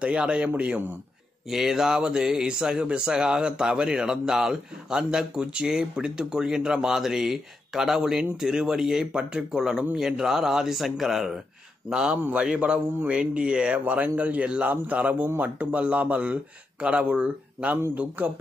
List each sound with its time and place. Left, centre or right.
0.0 s speech: centre
1.5 s a man's voice: centre; by 18.3 s right